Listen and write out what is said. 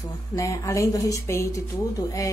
Né? Além do respeito e tudo,